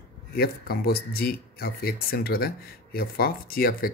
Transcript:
F compose G of எக்ஸுன்றதை F of G of.